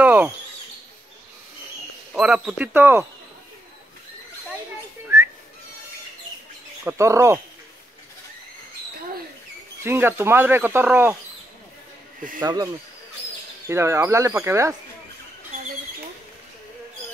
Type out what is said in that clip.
Ahora, putito. Cotorro. Chinga tu madre, cotorro. Está hablando. Mira, háblale para que veas.